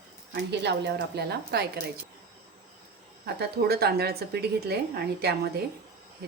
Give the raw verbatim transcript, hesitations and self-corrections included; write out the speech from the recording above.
आणि हे लावल्यावर आपल्याला फ्राय करायचे. आता थोडं तांदळाचं पीठ घेतलं आहे आणि त्यामध्ये हे.